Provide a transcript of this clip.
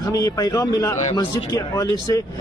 हमें ये पैगाम मिला मस्जिद के हवाले से।